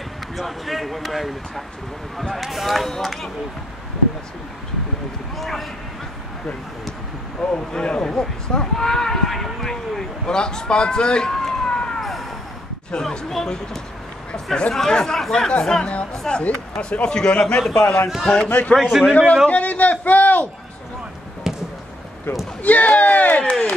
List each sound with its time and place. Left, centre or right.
0.4 s speech: centre
5.4 s speech: centre
7.5 s speech: centre
13.3 s a man's voice: centre
18.5 s speech: left
18.8 s speech: centre
19.4 s a sound: left
21.5 s basketball bounce: centre
22.6 s speech: left